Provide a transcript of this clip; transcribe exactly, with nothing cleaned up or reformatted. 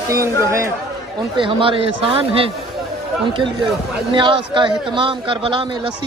तीन जो हैं उन पे हमारे एहसान हैं, उनके लिए न्याज का एहतमाम करबला में लस्सी।